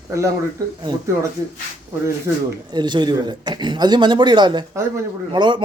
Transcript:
എല്ലാം കൂടി ഇട്ട് കുത്തി ഉടച്ച് ഒരു എലിശ്ശേരി പോലെ. എലിശ്ശേരി പോലെ. അതിൽ മഞ്ഞപ്പൊടി ഇടാല്ലേ? അത് മഞ്ഞപ്പൊടി. മുളക്.